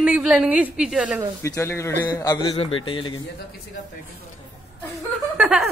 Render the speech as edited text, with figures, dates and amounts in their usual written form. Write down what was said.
की प्लानिंग है इस पीछे वाले को। पीछे वाले को लूटेंगे। अभी तो इसमें बैठे ही है, लेकिन ये तो किसी का पेटीकोट है।